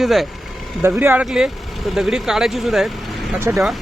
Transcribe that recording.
आहे. दगडी अडकले तर दगडी काढायची सुद्धा आहेत, लक्षात ठेवा.